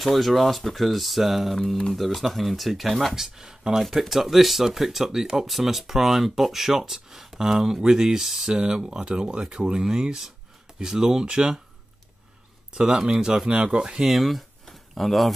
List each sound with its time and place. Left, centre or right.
0.1 s speech: centre
3.2 s speech: centre
4.1 s speech: centre
7.8 s speech: right
8.5 s speech: right
12.7 s speech: right
14.0 s speech: centre